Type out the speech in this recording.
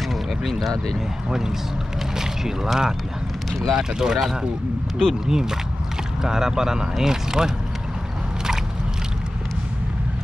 É blindado ele. É, olha isso. Tilápia. Tilápia, dourado, tudo. Limba. Cará paranaense, olha.